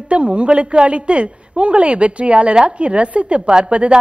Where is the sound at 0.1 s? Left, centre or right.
Right.